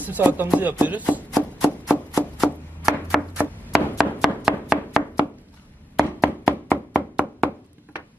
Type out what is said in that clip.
Salatamızı yapıyoruz.